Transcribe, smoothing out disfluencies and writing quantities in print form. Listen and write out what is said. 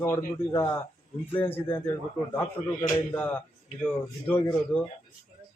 ಹೊಡೆದ್ಬಿಟ್ಟು ಈಗ ಇನ್ಫ್ಲೂಯೆನ್ಸ್ ಇದೆ ಅಂತ ಹೇಳ್ಬಿಟ್ಟು ಡಾಕ್ಟರ್ಗಳ ಕಡೆಯಿಂದ ಇದು ಬಿದ್ದೋಗಿರೋದು.